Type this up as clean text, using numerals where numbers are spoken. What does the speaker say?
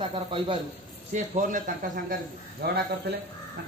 କହିବାରୁ ସେ ଫୋନରେ ତାଙ୍କ ସାଙ୍ଗରେ ଝଗଡ଼ା କରିଥିଲେ।